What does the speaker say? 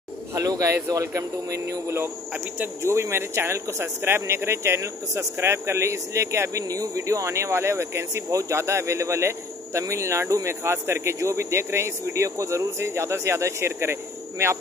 Hello guys, welcome to my new blog. अभी तक जो भी मेरे चैनल को सब्सक्राइब नहीं करे, चैनल को सब्सक्राइब कर ले, इसलिए कि अभी न्यू वीडियो आने वाला है। वैकेंसी बहुत ज़्यादा अवेलेबल है तमिलनाडु में, खास करके जो भी देख रहे हैं इस वीडियो को ज़रूर से ज़्यादा से ज़्यादा शेयर करें। मैं।